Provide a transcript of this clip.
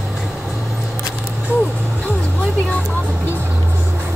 Ooh, I was wiping off all the pee-pees.